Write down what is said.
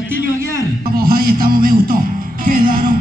Atilio Aguiar. Vamos, ahí estamos, me gustó. Quedaron.